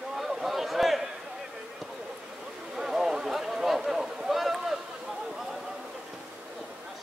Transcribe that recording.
Bravo, bravo, bravo.